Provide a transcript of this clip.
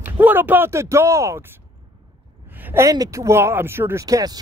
What about the dogs? And, well, I'm sure there's cats.